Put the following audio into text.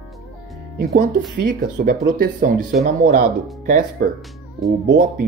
Enquanto fica sob a proteção de seu namorado Casper, o Boa.